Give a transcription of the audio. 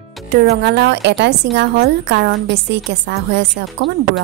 তো ৰঙালাও এটাই ছিঙা হ'ল, কাৰণ বেছি কেঁচা হৈ আছে, অকণমান বুঢ়া।